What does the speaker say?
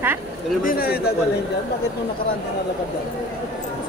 Ha? Hindi na dadalhin dyan. Bakit nung nakaraan dinala pa dyan?